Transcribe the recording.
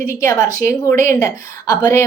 ഇരിക്കുക, വർഷയും കൂടെയുണ്ട്. അപ്പൊ.